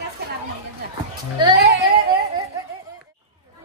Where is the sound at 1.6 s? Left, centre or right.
Right.